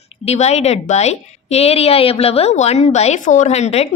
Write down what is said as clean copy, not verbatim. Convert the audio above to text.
Divided by area எவ்வளவு? 1 by 400.